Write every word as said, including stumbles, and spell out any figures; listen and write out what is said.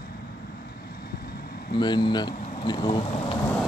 Mennä, niin.